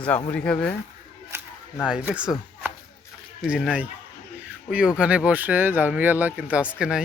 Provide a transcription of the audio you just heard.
ঝালমুড়ি খাবে নাই, দেখছো? বুঝি নাই, ওই ওখানে বসে ঝালমুড়িওয়ালা, কিন্তু আজকে নাই।